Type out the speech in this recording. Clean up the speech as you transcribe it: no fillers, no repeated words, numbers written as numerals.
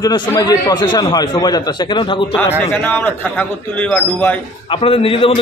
সময় যে প্রসেশন হয়, শোভাযাত্রা, সেখানেও ঠাকুর তোলা? সেখানেও আমরা ঠাকুর তুলি বা ডুবাই। আপনাদের নিজেদের মধ্যে।